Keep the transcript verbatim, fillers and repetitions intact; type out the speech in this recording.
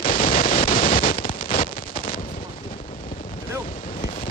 Entendeu?